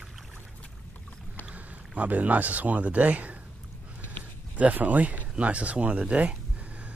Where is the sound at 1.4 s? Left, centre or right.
Right.